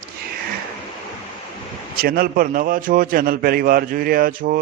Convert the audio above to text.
Channel પર નવા છો, ચેનલ પહેલી વાર જોઈ રહ્યા છો.